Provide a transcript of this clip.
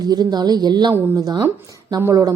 இருந்தாலும் எல்லாம் ஒன்று தான். நம்மளோட.